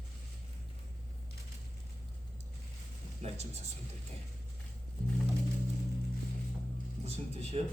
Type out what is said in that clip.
나 이쯤에서 손 뗄게. 무슨 뜻이야?